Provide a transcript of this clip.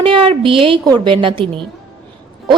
আর বিয়েই করবেন না তিনি।